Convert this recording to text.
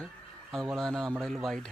അതുപോലെ തന്നെ നമ്മുടെ കയ്യിൽ വൈറ്റ്.